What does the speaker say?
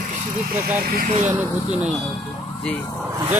किसी भी प्रकार की कोई अनुभूति नहीं होती। जी।